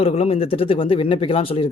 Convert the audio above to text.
இந்த திட்டத்துக்கு வந்து விண்ணப்பிக்கலாம்னு சொல்லியிருக்காங்க.